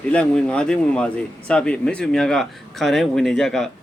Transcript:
ဒီလငွေ5သိန်းဝင်ပါစေစဖြင့်မိတ်ဆွေများကခါတိုင်းဝင်နေကျက။